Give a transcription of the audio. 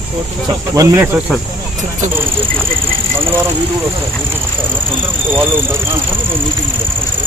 Sir, 1 minute sir. Sir. మంగళవారం వీళ్ళు కూడా వస్తారు, మీరు కూడా వస్తారు, వాళ్ళు ఉంటారు. కూర్చొని నేను మీటింగ్ పెడతాను.